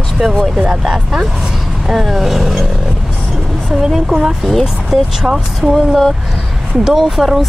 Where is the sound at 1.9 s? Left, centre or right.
Centre.